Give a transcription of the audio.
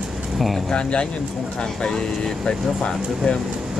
การย้ายเงินคงคลังไปเพื่อฝากเพื่อเพิ่ม